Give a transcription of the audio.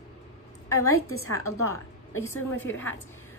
I like this hat a lot. Like, it's one of my favorite hats.